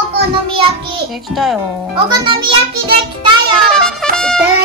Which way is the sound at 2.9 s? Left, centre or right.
Centre.